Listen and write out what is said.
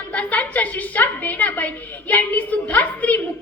रामदासांच्या शिष्या वेणाबाई यांनी सुद्धा स्त्री.